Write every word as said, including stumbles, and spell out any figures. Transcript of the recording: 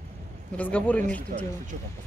Разговоры между делом.